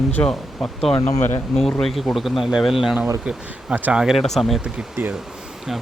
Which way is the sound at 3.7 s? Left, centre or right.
Right.